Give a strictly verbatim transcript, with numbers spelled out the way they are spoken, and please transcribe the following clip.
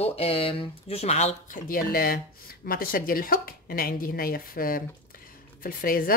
جوج معالق ديال المطيشه ديال الحك، أنا عندي هنايا في في الفريزر.